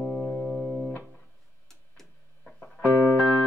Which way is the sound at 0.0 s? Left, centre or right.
Left.